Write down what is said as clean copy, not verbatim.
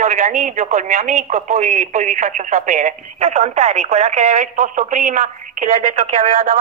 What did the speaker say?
Organizzo col mio amico e poi vi faccio sapere. Io sono Terry, quella che le aveva risposto prima, che le ha detto che aveva davanti.